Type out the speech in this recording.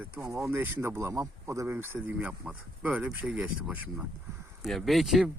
Ettim ama onun eşini de bulamam. O da benim istediğimi yapmadı. Böyle bir şey geçti başımdan. Ya belki.